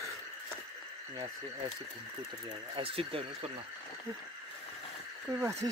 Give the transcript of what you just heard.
यहाँ से ऐसे घूम के उतर जाएगा, ऐसे सीधा नहीं उतरना। कोई बात नहीं।